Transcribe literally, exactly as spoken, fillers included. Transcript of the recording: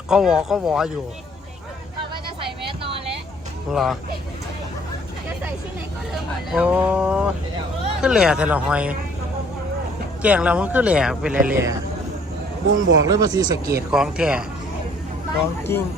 ก็วอก็วออยู่ ต่อไปจะใส่แมสนอนแล้ว เหรอ จะใส่ชุดไหนก็เริ่มหมดแล้ว โอ้คือแหล่แต่ละหอย แกงแล้วมันคือแหล่ไปแหล่ๆบ่งบอกเลยว่าศรีสะเกษของแท้ของจริง